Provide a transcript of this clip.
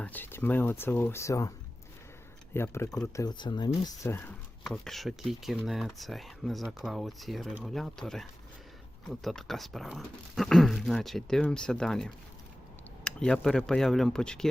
Значить, ми оце все, я прикрутив це на місце, поки що тільки не заклав оці регулятори. Ну, то така справа. Значить, дивимося далі. Я перепаяв лямпочки.